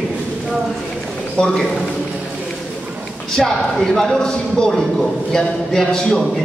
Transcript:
¿Por qué? Ya el valor simbólico de acción que